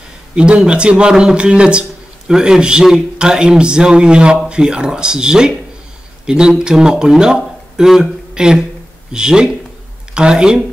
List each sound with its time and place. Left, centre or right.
0.7 s a man's voice: right